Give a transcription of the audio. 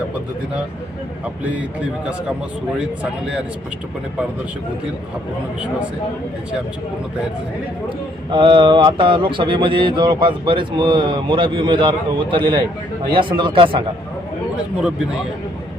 त्या पद्धतीनं आपले इथले विकास कामं सुरळीत, चांगले आणि स्पष्टपणे पारदर्शक होतील हा पूर्ण विश्वास आहे. त्याची आमची पूर्ण तयारी झाली. आता लोकसभेमध्ये जवळपास बरेच मुराबी उमेदवार उतरलेले आहे, या संदर्भात काय सांगा? कोणीच मुरब्बी नाही आहे.